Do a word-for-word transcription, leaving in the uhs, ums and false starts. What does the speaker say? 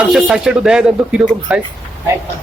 মাংসের সাইজটা একটু দেয় দেন তো, কিরকম সাইজ।